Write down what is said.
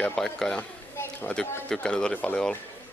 Paikka ja mä tykkään tosi paljon olla.